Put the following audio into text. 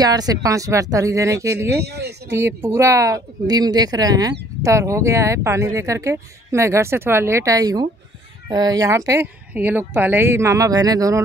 4 से 5 बार तरी देने के लिए। तो ये पूरा बीम देख रहे हैं तर हो गया है पानी दे करके। मैं घर से थोड़ा लेट आई हूँ। यहाँ पे ये लोग पहले ही मामा बहनें दोनों।